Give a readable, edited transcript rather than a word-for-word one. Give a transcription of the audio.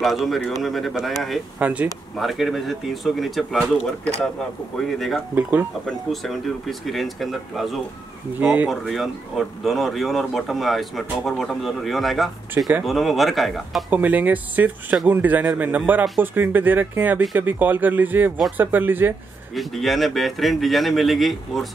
Palazzo में rayon में मैंने बनाया है। हाँ जी। मार्केट में जैसे 300 के नीचे प्लाजो वर्क के साथ में आपको कोई नहीं देगा। बिल्कुल। अपन 270 रुपीज की रेंज के अंदर प्लाजो ये टॉप और रियोन और दोनों रियोन और बॉटम, इसमें टॉप और बॉटम दोनों रियोन आएगा। ठीक है। दोनों में वर्क आएगा। आपको मिलेंगे सिर्फ शगुन डिजाइनर में। नंबर आपको स्क्रीन पे दे रखे हैं, अभी कभी कॉल कर लीजिए, व्हाट्सएप कर लीजिए। ये डिजाइने बेहतरीन डिजाइने मिलेगी और।